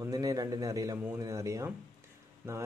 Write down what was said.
1നെ 2നെ അറിയില്ല, 3നെ അറിയാം. 4.